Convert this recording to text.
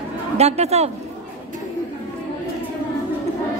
Doctor Saheb.